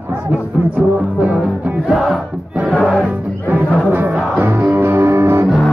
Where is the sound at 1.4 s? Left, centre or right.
Centre.